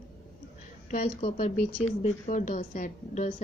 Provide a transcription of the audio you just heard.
12th Copper Beeches, Bridport, Dorset.